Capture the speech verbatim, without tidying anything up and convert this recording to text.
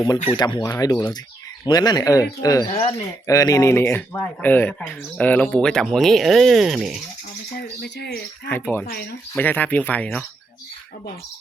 มันปู่จับหัวให้ดูแล้วสิเหมือนนั่นเนี่ยเออเออ เออเนี่ย เออนี่นี่นี่ ไหว้เขา เออ ก็ทำอย่างนี้ เออหลวงปู่ก็จับหัวงี้ เออนี่ อ๋อไม่ใช่ไม่ใช่ท่า ให้พร ไฟเนาะ ไม่ใช่ท่าเพียงไฟเนาะ เอาบอก